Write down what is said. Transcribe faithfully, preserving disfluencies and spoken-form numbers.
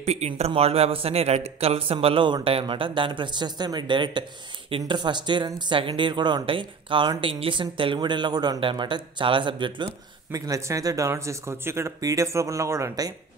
Inter model papers అని red colour సింబల్లో ఉంటాయి అన్నమాట. దాన్ని ప్రెస్ చేస్తే మీరు direct inter first year and second year కూడా ఉంటాయి. కావాలంటే ఇంగ్లీష్ అండ్ తెలుగు మీడియంలో కూడా ఉంటాయి అన్నమాట. చాలా సబ్జెక్టులు మీకు నచ్చినైతే డౌన్లోడ్ చేసుకోవచ్చు. ఇక్కడ పీడిఎఫ్ రూపంలో కూడా ఉంటాయి.